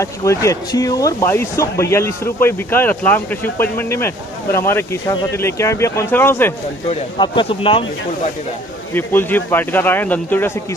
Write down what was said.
आज की क्वालिटी अच्छी है और 2242 रुपये बिका है रतलाम कृषि उपज मंडी में। और हमारे किसान साथी लेके आए भैया, कौन से गांव से? आपका शुभ नाम? विपुल पाटीदार। विपुल जी पाटीदार आए हैं दंतोड़िया से।